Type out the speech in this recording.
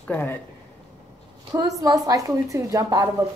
Go ahead. Who's most likely to jump out of a